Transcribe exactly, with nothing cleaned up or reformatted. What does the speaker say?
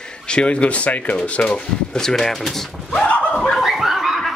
She always goes psycho, so let's see what happens.